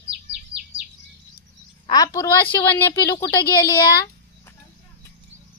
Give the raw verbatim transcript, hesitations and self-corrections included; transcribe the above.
अपूर्वा, शिवन्या पिलू कुठं गेली या?